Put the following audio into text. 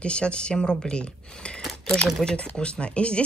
57 рублей. Тоже будет вкусно. И здесь